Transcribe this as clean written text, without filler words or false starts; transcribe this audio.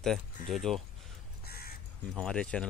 है। जो जो हमारे चैनल।